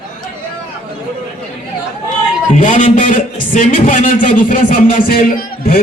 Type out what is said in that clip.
यानंतर सेमीफायनलचा दुसरा सामना असेल.